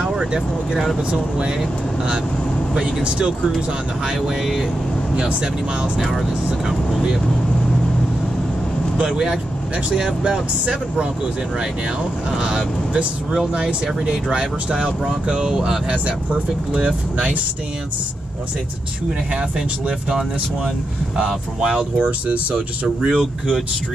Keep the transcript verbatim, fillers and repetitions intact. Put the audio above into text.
It definitely will get out of its own way, uh, but you can still cruise on the highway, you know, seventy miles an hour. This is a comfortable vehicle. But we actually have about seven Broncos in right now. Uh, this is a real nice everyday driver style Bronco. Uh, has that perfect lift, nice stance. I wanna say it's a two and a half inch lift on this one uh, from Wild Horses. So just a real good street.